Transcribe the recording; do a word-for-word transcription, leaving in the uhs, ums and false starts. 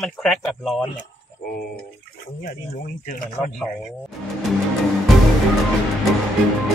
มัน crack แบบร้อนเนี่ย โอ้ ตรงเนี้ยที่ล้วงเจอ เหมือนเราเผา